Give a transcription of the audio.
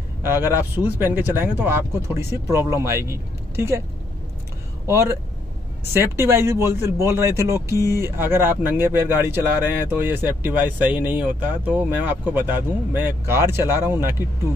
अगर आप शूज़ पहन के चलाएंगे तो आपको थोड़ी सी प्रॉब्लम आएगी, ठीक है। और सेफ्टी वाइज भी बोल रहे थे लोग कि अगर आप नंगे पैर गाड़ी चला रहे हैं तो ये सेफ्टी वाइज सही नहीं होता। तो मैं आपको बता दूं, मैं कार चला रहा हूं ना कि टू।